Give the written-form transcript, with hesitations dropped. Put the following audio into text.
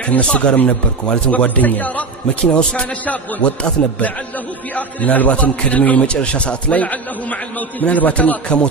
ከእነሱ ጋርም ነበርኩ፣ ማለትም ጓደኛ መኪና ውስጥ ወጣት ነበር። ምናልባትም ከእድሜው የመጨረሻ ሰዓት ላይ፣ ምናልባትም ከሞት።